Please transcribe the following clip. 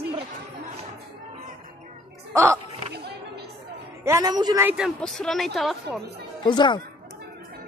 Zmrt. O! Já nemůžu najít ten posraný telefon. Pozdrav.